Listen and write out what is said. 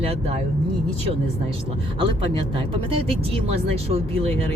Ні, нічого не знайшла. Але пам'ятаю. Пам'ятаю, де Діма знайшов білий гриб.